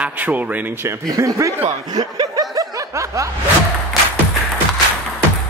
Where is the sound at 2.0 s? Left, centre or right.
Right.